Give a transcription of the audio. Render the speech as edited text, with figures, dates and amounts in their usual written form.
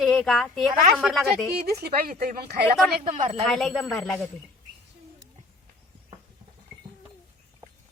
हे का ते एकच नंबर लागते. चक्की दिसली पाहिजे तरी मग खायला पण एकदम भारी लागते. खायला एकदम भारी लागते.